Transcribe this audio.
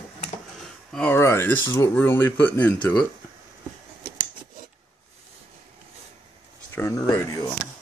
Alrighty, this is what we're going to be putting into it. Let's turn the radio on.